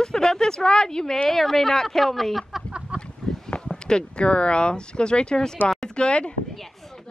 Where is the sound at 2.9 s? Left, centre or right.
Right.